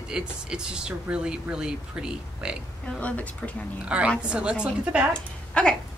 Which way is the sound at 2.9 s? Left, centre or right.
Centre.